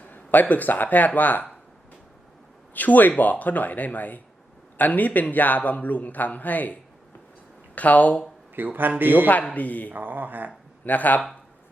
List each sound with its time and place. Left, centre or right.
0.0 s speech: left
2.7 s a man's voice: left
7.8 s a man's voice: left
8.5 s speech: right
9.2 s a man's voice: left
9.9 s speech: right
10.8 s a man's voice: left